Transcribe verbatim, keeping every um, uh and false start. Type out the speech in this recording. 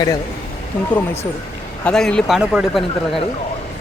ಗಾಡಿ ಅದು ತುಮಕೂರು ಮೈಸೂರು. ಅದಾಗ ಇಲ್ಲಿ ಪಾಂಡವಪುರ ಡಿಪೋ ನಿಂತಿರೋ ಗಾಡಿ.